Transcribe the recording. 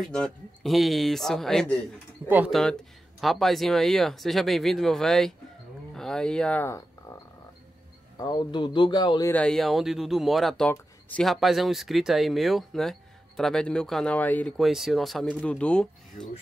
Ajudante. Isso, é importante. Rapazinho aí, ó. Seja bem-vindo, meu velho. Aí ao Dudu Gaoleiro aí, aonde Dudu mora, toca. Esse rapaz é um inscrito aí meu, né? Através do meu canal aí, ele conheceu o nosso amigo Dudu. Justo.